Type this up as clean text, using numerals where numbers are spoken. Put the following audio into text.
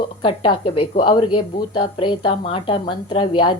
ಕಟ್ಟಾಕಬೇಕು. ಅವರಿಗೆ ಭೂತ, ಪ್ರೇತ, ಮಾಟ, ಮಂತ್ರ, ವ್ಯಾಧಿ.